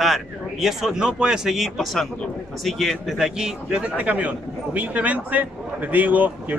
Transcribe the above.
Y eso no puede seguir pasando. Así que desde aquí, desde este camión, humildemente les digo que